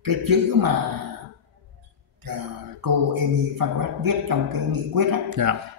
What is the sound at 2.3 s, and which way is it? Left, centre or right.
A man's voice, right.